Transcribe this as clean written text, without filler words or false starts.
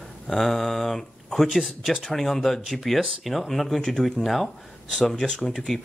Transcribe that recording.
Which is just turning on the GPS. You know, I'm not going to do it now, so I'm just going to keep